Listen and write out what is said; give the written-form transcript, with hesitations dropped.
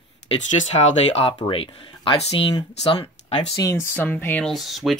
It's just how they operate. I've seen some panels switch.